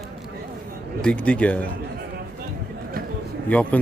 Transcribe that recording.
Digdiga. Yopin.